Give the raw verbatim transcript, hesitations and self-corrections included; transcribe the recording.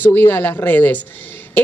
Subida a las redes.